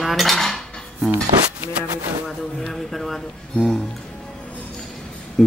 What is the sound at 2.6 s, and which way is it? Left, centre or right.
Cutlery, centre.